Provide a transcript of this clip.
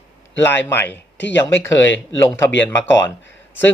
รายใหม่ที่ยังไม่เคยลงทะเบียนมาก่อน ซึ่ง